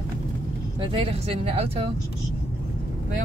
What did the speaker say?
Met het hele gezin in de auto.